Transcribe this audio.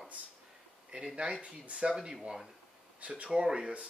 And in 1971, Sartorius